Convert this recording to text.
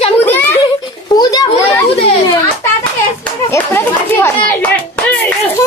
Spray তো কিছুই হয় না।